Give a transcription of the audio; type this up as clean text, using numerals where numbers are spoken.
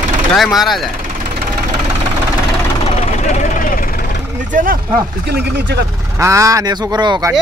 चाहे महाराज है। नीचे ना? हाँ। इसके नीचे कर। हाँ, नेसो करो।